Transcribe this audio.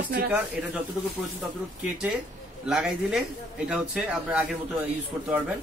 Sticker, এটা যতটুকু প্রয়োজন ততটুকু কেটে লাগাই দিলে এটা হচ্ছে আপনার আগের মতো ইউজ করতে পারবেন।